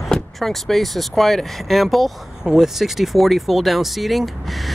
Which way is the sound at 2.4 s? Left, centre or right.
Centre.